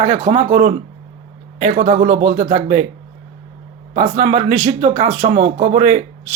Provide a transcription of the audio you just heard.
তাকে ক্ষমা করুন, এ কথাগুলো বলতে থাকবে। 5 নম্বর, নিষিদ্ধ কাজসমূহ। কবরে।